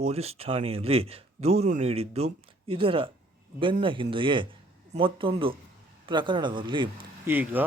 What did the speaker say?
Police ಠಾಣೆಯಲ್ಲಿ ದೂರು ನೀಡಿದ್ದು, ಇದರ ಬೆನ್ನ ಹಿಂದೆಯೇ ಮತ್ತೊಂದು ಪ್ರಕರಣದಲ್ಲಿ ಈಗ.